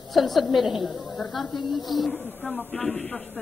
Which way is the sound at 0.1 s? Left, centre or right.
Centre.